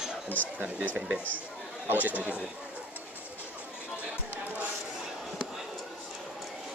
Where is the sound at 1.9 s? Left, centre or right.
Right.